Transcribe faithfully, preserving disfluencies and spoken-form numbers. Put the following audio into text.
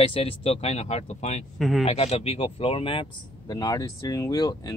I said, it's still kind of hard to find. Mm-hmm. I got the Vigo floor mats, the Nardi steering wheel, and